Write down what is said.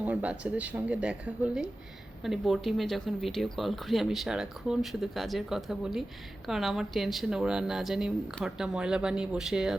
আমার বাচ্চাদের সঙ্গে দেখা হলেই, মানে বোটিমে যখন ভিডিও কল করি, আমি সারাক্ষণ শুধু কাজের কথা বলি, কারণ আমার টেনশন ওরা না জানি ঘরটা ময়লা বানিয়ে বসে।